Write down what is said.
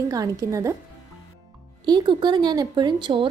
കാണിക്കുന്നത്. ഈ കുക്കർ ഞാൻ എപ്പോഴും ചോറ്